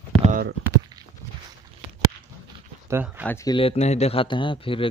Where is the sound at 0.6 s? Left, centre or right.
Centre.